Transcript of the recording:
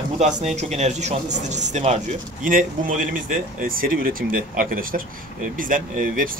Burada aslında en çok enerji şu anda ısıtıcı sistemi harcıyor. Yine bu modelimiz de seri üretimde arkadaşlar. Bizden web